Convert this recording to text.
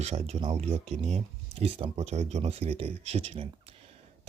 60 জন আউলিয়াকে নিয়ে ইসলাম প্রচারের জন্য সিলেটে এসেছিলেন।